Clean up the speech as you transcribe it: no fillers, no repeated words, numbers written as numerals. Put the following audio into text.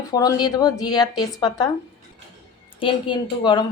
ফোড়ন দিয়ে দেবো জিরে আর তেজপাতা। তেল কিন্তু গরম।